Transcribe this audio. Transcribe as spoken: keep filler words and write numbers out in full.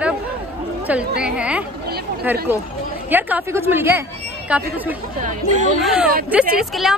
अब चलते हैं घर को। यार काफी कुछ मिल गया है, काफी कुछ मिल जिस चीज के लिए।